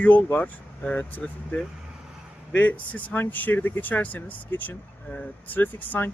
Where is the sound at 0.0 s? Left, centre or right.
Centre.